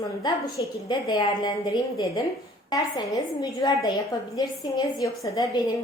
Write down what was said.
Da bu şekilde değerlendireyim dedim. Derseniz mücver de yapabilirsiniz. Yoksa da benim